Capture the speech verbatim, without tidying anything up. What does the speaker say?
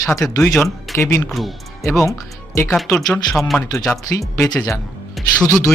সাথে দুইজন cabin crew এবং একাত্তর জন সম্মানিত যাত্রী বেঁচে যান। শুধু দুই।